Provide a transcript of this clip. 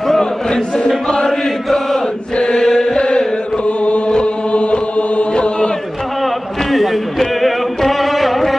أسۍ مر گٔژھرو۔